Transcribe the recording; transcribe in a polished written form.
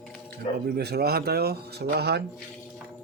May surahan tayo. Surahan.